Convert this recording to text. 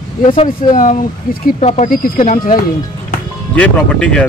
ये सर किसकी प्रॉपर्टी किसके नाम से है ये? ये प्रॉपर्टी क्या